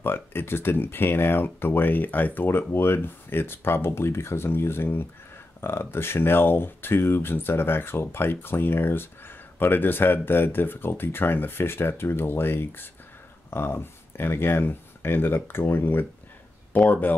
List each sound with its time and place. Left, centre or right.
0.0 s speech: left